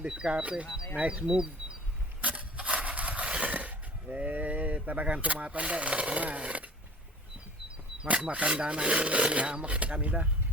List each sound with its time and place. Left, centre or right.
0.0 s speech: right
1.2 s speech: centre
2.2 s a sound: right
5.0 s speech: right
8.0 s speech: right